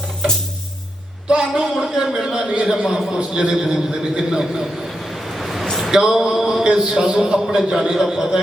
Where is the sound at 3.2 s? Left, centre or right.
Right.